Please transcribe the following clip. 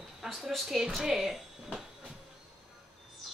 Astro Schegge.